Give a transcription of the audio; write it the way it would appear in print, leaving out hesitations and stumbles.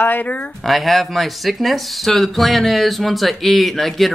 I have my sickness. So the plan is once I eat and I get